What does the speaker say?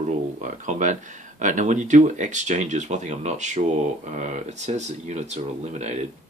Brutal combat. Now, when you do exchanges, one thing I'm not sure, it says that units are eliminated.